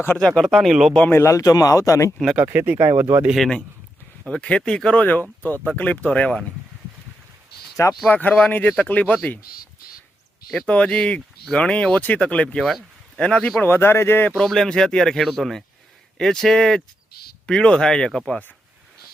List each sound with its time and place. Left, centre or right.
0.2 s speech: centre
0.5 s speech: centre
1.1 s speech: left
2.3 s speech: right
2.7 s speech: right
3.3 s speech: centre
4.3 s speech: centre
7.8 s speech: left
8.1 s speech: left
10.7 s speech: centre
13.6 s speech: left
14.3 s speech: centre